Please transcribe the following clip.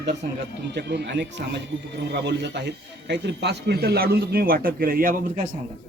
मतदारसंघात तुमच्याकडून अनेक सामाजिक उपक्रम राबवले जात आहेत. काहीतरी 5 क्विंटल लाडूंचं तुम्ही वाटप केलं, याबाबत काय सांगा?